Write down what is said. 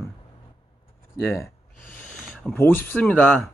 예, 보고 싶습니다.